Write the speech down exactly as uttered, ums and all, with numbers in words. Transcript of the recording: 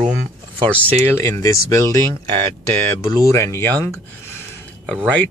Room for sale in this building at uh, Bloor and Yonge, right.